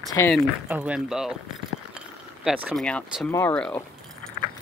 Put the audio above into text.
10 Alimbo. That's coming out tomorrow.